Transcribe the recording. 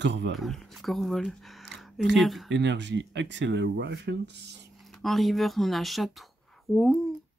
Corvol. Corvol. Trip Energy Accelerations. En reverse, on a Chatroom.